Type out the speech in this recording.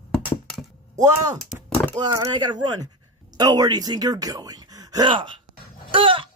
Whoa! Whoa, and I gotta run. Oh, where do you think you're going? Huh.